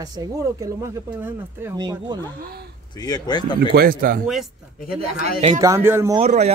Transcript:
Aseguro que lo más que pueden hacer unas 3 o 4. Ninguna. Sí, cuesta. Cuesta. Cuesta. En cambio el morro allá.